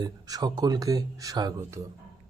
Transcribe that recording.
সকলকে স্বাগত।